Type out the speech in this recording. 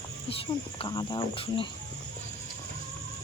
ভীষণ কাদা উঠোনে।